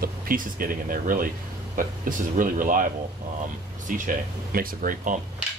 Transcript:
The pieces getting in there really, but this is really reliable. Sicce makes a great pump.